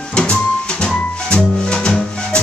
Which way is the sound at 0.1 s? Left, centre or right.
Centre.